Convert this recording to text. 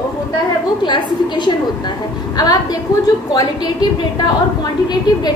होता है वो क्लासिफिकेशन होता है। अब आप देखो जो क्वालिटेटिव डेटा और क्वांटिटेटिव डेटा।